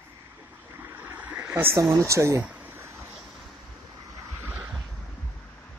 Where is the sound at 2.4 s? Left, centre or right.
Right.